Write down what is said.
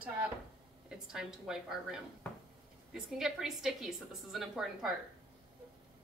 Top, it's time to wipe our rim. These can get pretty sticky, so this is an important part.